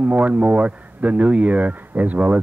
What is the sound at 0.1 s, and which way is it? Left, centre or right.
Speech, right.